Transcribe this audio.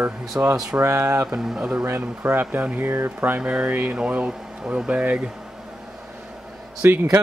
Exhaust wrap and other random crap down here, primary and oil bag. So you can kind